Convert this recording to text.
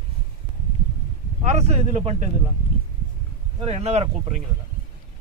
அரசு இதில் பண்ணிட்டு இதெல்லாம் வேறு என்ன வேறு கூப்பிட்றீங்க இதில்?